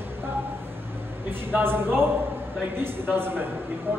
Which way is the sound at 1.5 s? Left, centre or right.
Right.